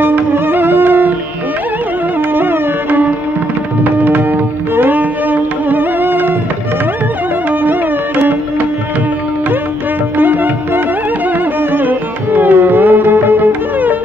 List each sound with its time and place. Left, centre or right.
0.0 s music: right
2.3 s music: right
4.7 s music: right
10.1 s music: right